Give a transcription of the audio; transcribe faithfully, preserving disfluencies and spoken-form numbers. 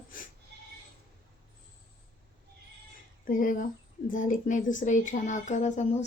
तर हे बघा, झाले की नाही दुसराही छान आकाराचा समोसा.